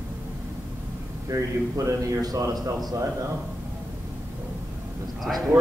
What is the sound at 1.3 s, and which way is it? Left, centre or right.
A man's voice, right.